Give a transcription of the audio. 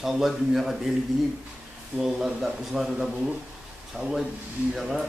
Савлай дюньягъа белгили уланлары да, къызлары да болуп, савлай дюньягъа.